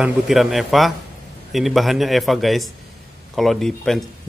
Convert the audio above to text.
Butiran EVA, ini bahannya EVA guys. Kalau di